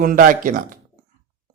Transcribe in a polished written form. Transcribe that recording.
உண்டாக்கினார்.